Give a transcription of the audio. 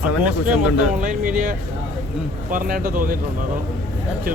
സെവനെ കുറിച്ച് എന്തുണ്ട്? Online media പറഞ്ഞായിട്ട് തോന്നിയിട്ടുണ്ടോ അതോ?